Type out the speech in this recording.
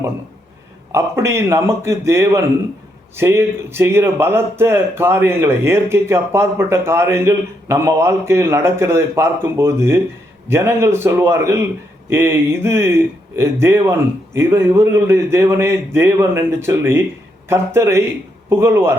பண்ணும். அப்படி நமக்கு தேவன் செய்கிற பலத்த காரியங்களை, இயற்கைக்கு அப்பாற்பட்ட காரியங்கள் நம்ம வாழ்க்கையில் நடக்கிறதை பார்க்கும்போது ஜனங்கள் சொல்வார்கள், இது தேவன், இவர்களுடைய தேவனே தேவன் என்று சொல்லி கர்த்தரை புகழ்வார்.